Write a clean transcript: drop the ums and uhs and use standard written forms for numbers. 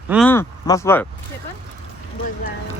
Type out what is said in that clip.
मस्त आहे. ते पण.